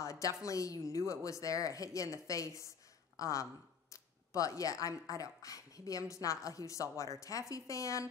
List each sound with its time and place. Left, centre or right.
0.0 s speech: left